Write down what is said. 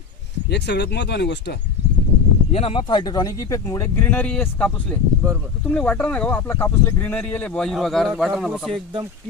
एक सगळ्यात महत्वाची गोष्ट ये ना मग फायटोटॉनिक इफेक्टमुळे ग्रीनरी येस कापूसले. बरोबर. तर तुम्हाला वाटर ना का हो, आपला कापूसले ग्रीनरी येले बुवा, हिरवागार वाटर ना कापूस एकदम.